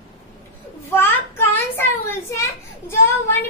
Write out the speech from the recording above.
वह कौन सा रूल्स है जो वन